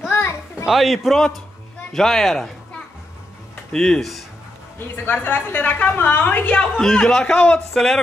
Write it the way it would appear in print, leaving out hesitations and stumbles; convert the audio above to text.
Aí, pronto. Já era. Isso. Isso, agora você vai acelerar com a mão e guiar o volante. E guiar com a outra. Acelera.